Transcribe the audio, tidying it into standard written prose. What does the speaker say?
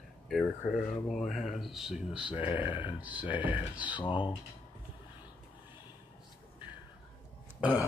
Every cowboy has to sing a sad, sad song.